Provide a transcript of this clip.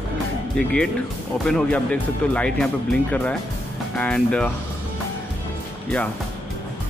ये gate open हो गया, आप देख सकते हो लाइट यहाँ पे ब्लिंक कर रहा है। एंड या।